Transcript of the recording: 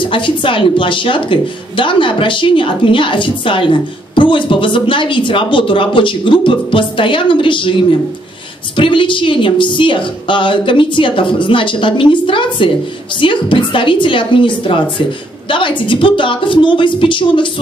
Официальной площадкой данное обращение от меня официально. Просьба возобновить работу рабочей группы в постоянном режиме с привлечением всех комитетов, значит, администрации, всех представителей администрации. Давайте депутатов новоиспеченных.